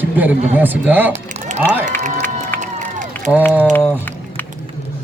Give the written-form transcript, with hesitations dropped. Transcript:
김별입니다. 반갑습니다. 어.